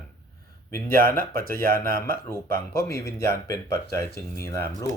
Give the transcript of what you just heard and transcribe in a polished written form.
Viññāṇapaccayā nāmarūpaṃ. เพราะมีวิญญาณเป็นปัจจัยจึงมีนามรูป